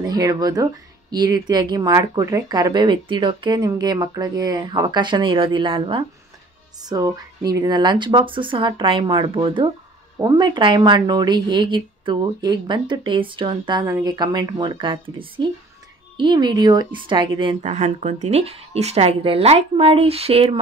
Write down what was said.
ಹೇಳ್ಬೋದು. ಈ ರೀತಿಯಾಗಿ ಮಾಡಿಕೊಟ್ರೆ ಕರಿಬೇವು ಎತ್ತಿಡೋಕ್ಕೆ ನಿಮಗೆ ಮಕ್ಕಳಿಗೆ ಅವಕಾಶನೇ ಇರೋದಿಲ್ಲ ಅಲ್ವಾ. ಸೊ ನೀವು ಇದನ್ನು ಲಂಚ್ ಬಾಕ್ಸು ಸಹ ಟ್ರೈ ಮಾಡ್ಬೋದು. ಒಮ್ಮೆ ಟ್ರೈ ಮಾಡಿ ನೋಡಿ ಹೇಗಿತ್ತು, ಹೇಗೆ ಬಂತು ಟೇಸ್ಟು ಅಂತ ನನಗೆ ಕಮೆಂಟ್ ಮೂಲಕ ತಿಳಿಸಿ. ಈ ವಿಡಿಯೋ ಇಷ್ಟ ಆಗಿದೆ ಅಂತ ಅಂದ್ಕೊತೀನಿ. ಇಷ್ಟ ಆಗಿದ್ರೆ ಲೈಕ್ ಮಾಡಿ, ಶೇರ್.